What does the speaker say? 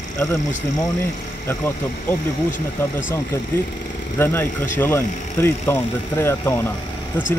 Edhe muslimani e ka të obligueshme ta beson këtë ditë dhe na i këshillojmë të rijtë tanë dhe të rejat tona, të cilët.